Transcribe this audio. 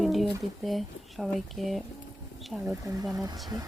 Video দিতে সবাইকে স্বাগতম জানাচ্ছি।